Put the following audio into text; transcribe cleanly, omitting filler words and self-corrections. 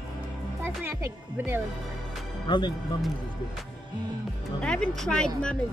Personally, I think vanilla's the best. I think Mummy's is good. I haven't tried Mummy's.